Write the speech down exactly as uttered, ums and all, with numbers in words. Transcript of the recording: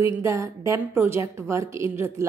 Doing the dam project work in Ratlam.